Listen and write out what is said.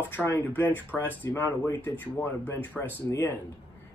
Trying to bench press the amount of weight that you want to bench press in the end.